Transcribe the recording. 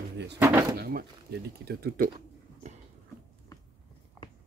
Dia sudah selamat. Jadi kita tutup.